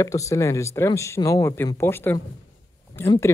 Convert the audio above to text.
Dreptul să le înregistrăm și nouă prin poștă îmi.